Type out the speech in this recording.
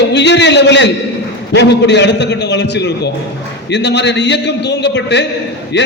உயரிய லெவலில் போகக்கூடிய அடுத்த கட்ட வளர்ச்சியில் இருக்கும். இந்த மாதிரியான இயக்கம் துவங்கப்பட்டு.